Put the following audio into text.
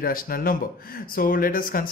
Irrational number. So let us consider.